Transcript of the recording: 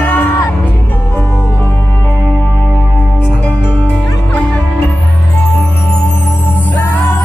Salah.